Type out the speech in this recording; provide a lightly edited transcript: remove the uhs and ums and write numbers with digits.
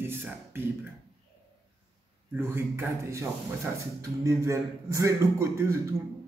Sa Bible. Le regard des gens commence à se tourner vers le côté où se trouve.